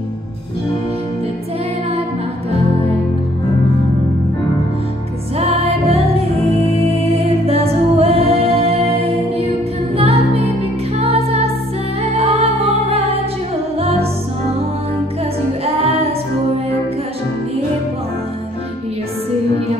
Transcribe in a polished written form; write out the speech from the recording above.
The daylight, my guide gone. 'Cause I believe there's a way. You can love me because I say I won't write you a love song, 'cause you asked for it, 'cause you need one. You see,